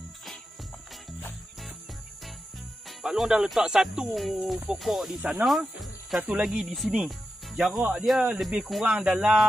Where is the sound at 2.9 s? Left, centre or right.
Centre.